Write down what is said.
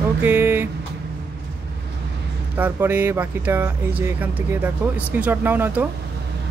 ওকে, তারপরে বাকিটা এই যে এখান থেকে দেখো, স্ক্রিনশট নাও নয়তো।